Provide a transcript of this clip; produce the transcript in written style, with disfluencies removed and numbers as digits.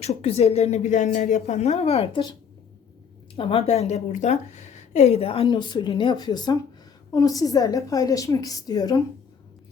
Çok güzellerini bilenler, yapanlar vardır. Ama ben de burada evde anne usulü ne yapıyorsam onu sizlerle paylaşmak istiyorum.